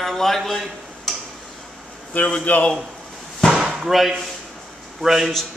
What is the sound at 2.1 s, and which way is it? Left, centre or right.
Speech, left.